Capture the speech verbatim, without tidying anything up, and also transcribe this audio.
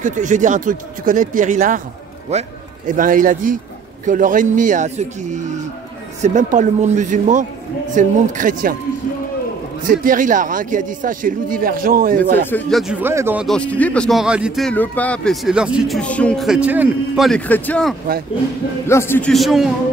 Que tu- je vais dire un truc, tu connais Pierre Hillard? Ouais. Eh ben, il a dit que leur ennemi à ceux qui... C'est même pas le monde musulman, c'est le monde chrétien. C'est Pierre Hillard hein, qui a dit ça chez Loup Divergent. Et voilà. Il y a du vrai dans, dans ce qu'il dit, parce qu'en réalité, le pape, c'est l'institution chrétienne, pas les chrétiens. Ouais. L'institution.